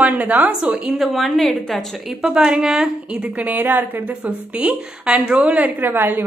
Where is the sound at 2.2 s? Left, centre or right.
Centre.